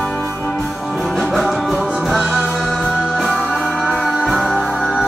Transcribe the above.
Dream about those high.